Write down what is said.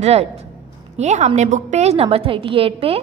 ये हमने book page number 38 पे।